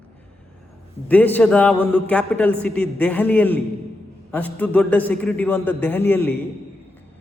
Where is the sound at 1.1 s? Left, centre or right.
Centre.